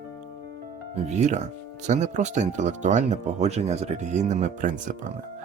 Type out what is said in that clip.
Віра – це не просто інтелектуальне погодження з релігійними принципами.